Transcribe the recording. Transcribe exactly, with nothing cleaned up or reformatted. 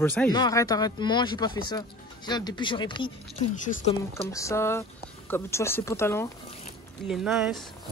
Oversize. Non, arrête, arrête. Moi, j'ai pas fait ça. Sinon, depuis, j'aurais pris une chose comme, comme ça. Comme, tu vois, ce pantalon. Il est nice.